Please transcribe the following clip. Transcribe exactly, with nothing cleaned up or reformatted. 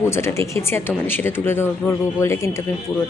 পুজোটা দেখেছি আর তোমাদের সাথে তুলে ধরবো বলে কিন্তু আমি পুরো।